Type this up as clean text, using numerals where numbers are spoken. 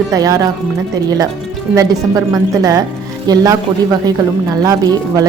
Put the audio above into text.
தயாராகும்னு தெரியல. இந்த டிசம்பர் மந்தில் எல்லா கொடி வகைகளும் நல்லாவே.